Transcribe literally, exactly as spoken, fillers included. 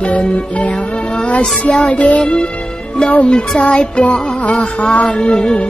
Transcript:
也少年，拢不知半项。